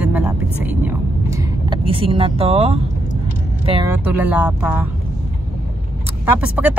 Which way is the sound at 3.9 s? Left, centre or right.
Centre.